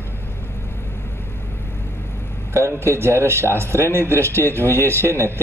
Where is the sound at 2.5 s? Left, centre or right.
Right.